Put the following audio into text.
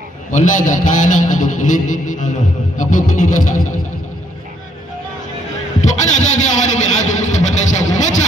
Wallahi ga kaya nan a dunkule, akwai kuɗi ƙasa. To ana zagayawa da mai ajo Mustapha ɗan shago. Maca.